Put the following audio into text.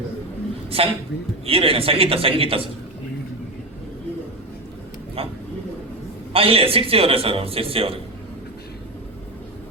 Heroine ಸಂಗೀತ, ಸಂಗೀತ sir. ಹಾಂ, ಇಲ್ಲೇ ಸಿರ್ಸಿ ಅವರೇ ಸರ್, ಅವ್ರು ಸಿರ್ಸಿ ಅವರೇ.